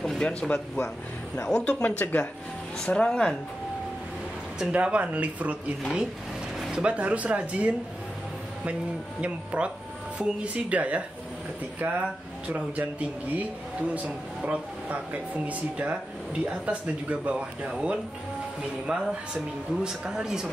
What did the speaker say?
Kemudian sobat buang. Nah, untuk mencegah serangan cendawan leafroot ini, sobat harus rajin menyemprot fungisida ya. Ketika curah hujan tinggi, itu semprot pakai fungisida di atas dan juga bawah daun minimal seminggu sekali.